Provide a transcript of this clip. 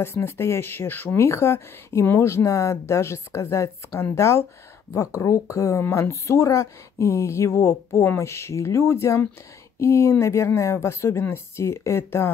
Настоящая шумиха и, можно даже сказать, скандал вокруг Мансура и его помощи людям. И, наверное, в особенности это